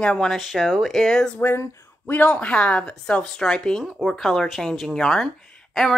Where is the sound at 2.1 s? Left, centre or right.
Left.